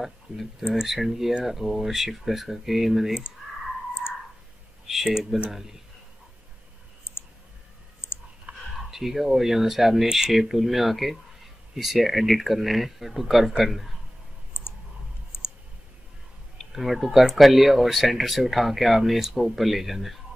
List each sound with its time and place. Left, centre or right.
0.0 s speech: centre
5.0 s speech: centre
8.5 s a sound: right
8.9 s speech: centre
16.5 s speech: centre